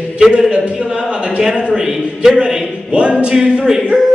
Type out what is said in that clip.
Get ready to peel out on the count of three. Get ready. 1, 2, 3.